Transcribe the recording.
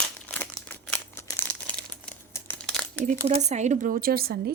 ఇవి కూడా side brochures అండి.